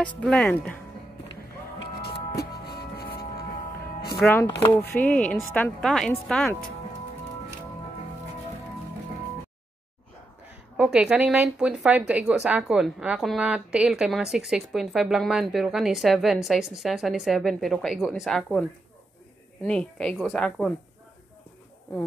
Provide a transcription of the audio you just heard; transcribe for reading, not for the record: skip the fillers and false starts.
Best blend. Ground coffee, instant ta, instant. Okay, kaning 9.5 kaigo sa akon. Ang akon nga tiil kay mga 6, 6.5 lang man, pero kani 7, size niya sa ni 7, pero kaigo ni sa akon. Ni, kaigo sa akon.